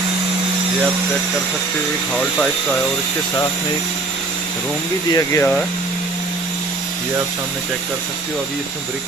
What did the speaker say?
ये आप चेक कर सकते हो, एक हॉल टाइप का है और इसके साथ में एक रूम भी दिया गया है। ये आप सामने चेक कर सकते हो। अभी इसमें ब्रिक।